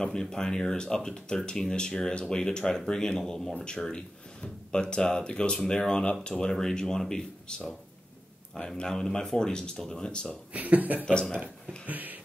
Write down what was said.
Company of Pioneers, upped it to 13 this year as a way to try to bring in a little more maturity. But it goes from there on up to whatever age you want to be. So I am now into my 40s and still doing it, so it doesn't matter.